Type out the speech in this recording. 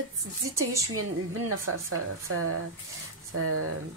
تزيد حتى هي شوية البنه في.